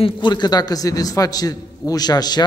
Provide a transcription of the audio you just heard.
Încurcă dacă se desface ușa așa.